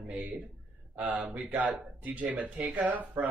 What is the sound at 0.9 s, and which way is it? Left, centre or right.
Speech, centre.